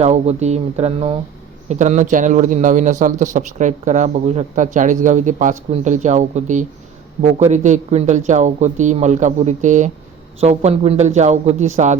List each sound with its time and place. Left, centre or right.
0.0 s speech: right